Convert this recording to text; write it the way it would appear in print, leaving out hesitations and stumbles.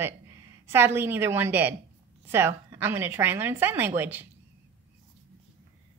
But sadly, neither one did. So I'm going to try and learn sign language.